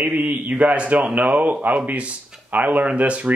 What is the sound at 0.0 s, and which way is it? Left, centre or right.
A man's voice, right.